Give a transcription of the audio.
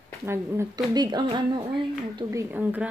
Nagtubig ang ano, oy, nagtubig ang grass.